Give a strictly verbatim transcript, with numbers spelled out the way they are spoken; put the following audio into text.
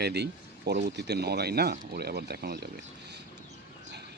দিই, পরবর্তীতে নড়াই না ওরে আবার দেখানো যাবে।